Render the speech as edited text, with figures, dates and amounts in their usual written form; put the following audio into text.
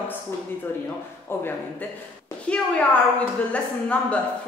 School di Torino, ovviamente. Here we are with the lesson number